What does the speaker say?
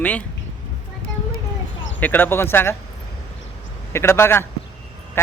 मी इकडं बघून सांगा, इकडं बघा. काय?